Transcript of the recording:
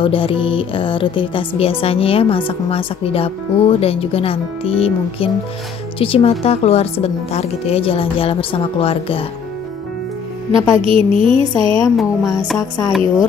Dari rutinitas biasanya ya, masak-memasak di dapur dan juga nanti mungkin cuci mata keluar sebentar gitu ya, jalan-jalan bersama keluarga. Nah, pagi ini saya mau masak sayur.